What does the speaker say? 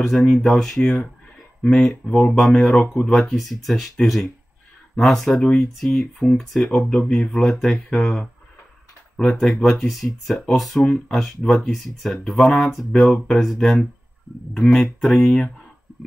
Potvrzeni dalšími volbami roku 2004. Následující funkční období v letech 2008 až 2012 byl prezident Dmitrij.